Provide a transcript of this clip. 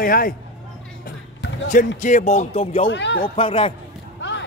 12. Xin chia buồn cùng Vũ của Phan Rang.